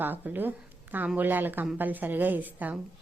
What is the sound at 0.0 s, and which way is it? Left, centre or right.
Speech, right.